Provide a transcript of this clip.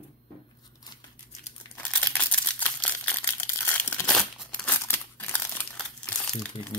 Let's see if we can